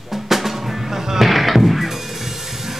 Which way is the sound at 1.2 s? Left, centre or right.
Centre.